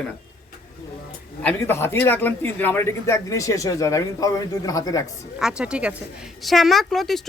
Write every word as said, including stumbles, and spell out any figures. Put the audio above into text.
না। আমি কিন্তু হাতেই রাখলাম তিন দিন, আমার এটা কিন্তু একদিনেই শেষ হয়ে যাবে। আমি কিন্তু আমি দুই দিন হাতে রাখছি। আচ্ছা, ঠিক আছে। শ্যামা ক্লথ।